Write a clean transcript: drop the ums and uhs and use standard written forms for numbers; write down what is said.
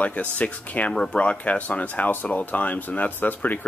Like a 6-camera broadcast on his house at all times, and that's pretty crazy.